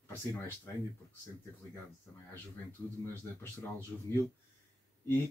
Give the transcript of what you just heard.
Para si não é estranho, porque sempre esteve ligado também à juventude, mas da Pastoral Juvenil. E